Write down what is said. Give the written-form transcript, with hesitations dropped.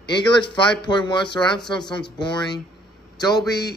English 5.1 surround sound sounds boring. Dolby.